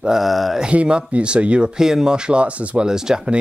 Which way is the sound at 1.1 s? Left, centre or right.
Right.